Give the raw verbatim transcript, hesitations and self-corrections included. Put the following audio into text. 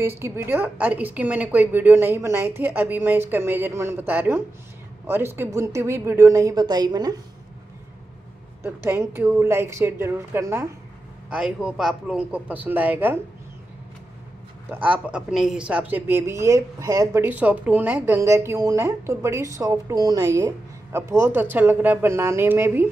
इसकी वीडियो, और इसकी मैंने कोई वीडियो नहीं बनाई थी, अभी मैं इसका मेजरमेंट बता रही हूँ और इसकी बुनती हुई वीडियो नहीं बताई मैंने। तो thank you, like share ज़रूर करना। I hope आप लोगों को पसंद आएगा। तो आप अपने हिसाब से बेबी, ये है बड़ी सॉफ्ट ऊन है, गंगा की ऊन है, तो बड़ी सॉफ्ट ऊन है ये। अब बहुत अच्छा लग रहा है बनाने में भी।